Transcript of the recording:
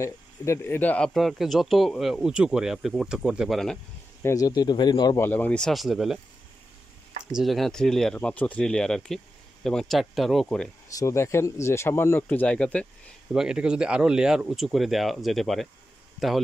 এটা আপনাকে যত উঁচু করে আপনি করতে পারেন, হ্যাঁ, যেহেতু এটা ভেরি নর্মাল এবং রিসার্চ লেভেলে, যে যেখানে 3 লেয়ার, মাত্র 3 লেয়ার আর কি, এবং 4টা রো করে। সো দেখেন যে সামান্য একটু জায়গাতে, এবং এটাকে যদি আরও লেয়ার উঁচু করে দেওয়া যেতে পারে তাহলে।